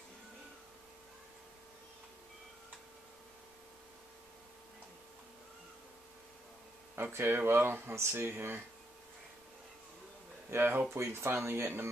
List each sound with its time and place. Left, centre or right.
7.0 s speech: right
10.5 s speech: right
11.1 s speech: right